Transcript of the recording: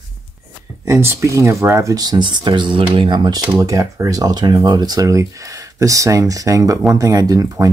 And speaking of Ravage, since there's literally not much to look at for his alternate mode, it's literally the same thing. But one thing I didn't point